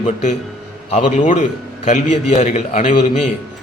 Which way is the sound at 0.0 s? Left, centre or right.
Left.